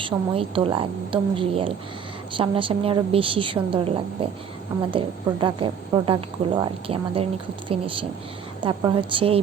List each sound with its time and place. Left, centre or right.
0.0 s a woman's voice: right
8.6 s a woman's voice: right